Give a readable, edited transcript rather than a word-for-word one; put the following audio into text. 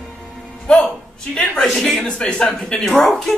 Whoa! She did break anything in the space-time continuum. Broke it!